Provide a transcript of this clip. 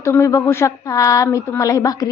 तुम्ही बघू शकता, मी तुम्हाला ही भाकरी.